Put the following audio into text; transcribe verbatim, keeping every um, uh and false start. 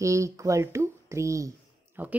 K equal to three. Okay.